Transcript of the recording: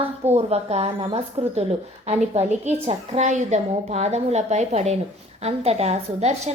పూర్వక నమస్కృతులు అని పలికి చక్రాయుధము పాదములపై పడెను. అంతటా సుదర్శన.